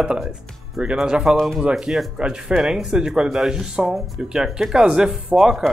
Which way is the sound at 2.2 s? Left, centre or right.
Centre.